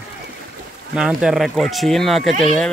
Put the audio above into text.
Antes recochina que te debe.